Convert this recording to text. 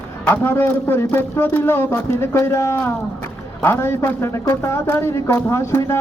18-র পরিপত্র দিল বাতিল কইরা, 2.5% কোটাধারীর কথা শুইনা।